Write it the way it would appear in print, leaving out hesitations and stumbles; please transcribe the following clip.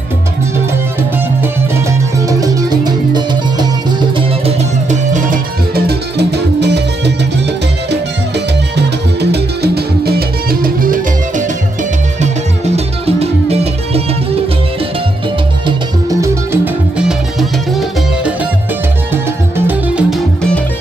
(no speech)